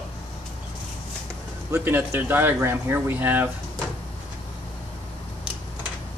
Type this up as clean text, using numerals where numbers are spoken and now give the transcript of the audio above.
Looking at their diagram here, we have